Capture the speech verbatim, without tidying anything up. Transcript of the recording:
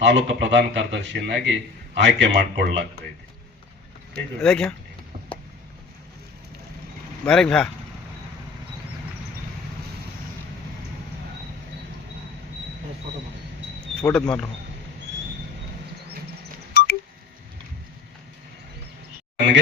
ತಾಲೂಕು ಪ್ರಧಾನ ಕಾರ್ಯದರ್ಶಿಯನ್ನಾಗಿ ಆಯ್ಕೆ ಮಾಡಿಕೊಳ್ಳಲಾಗ್ತಾ ಇದೆ. देखिए बारीक भैया, फोटो मार रहा हूँ। ನನಗೆ.